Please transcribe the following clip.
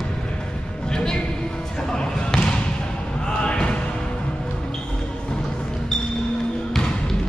Jimmy?